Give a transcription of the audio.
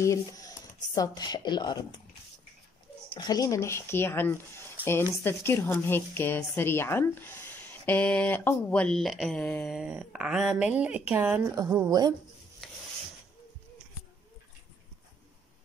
سطح الأرض. خلينا نحكي عن نستذكرهم هيك سريعا. أول عامل كان هو.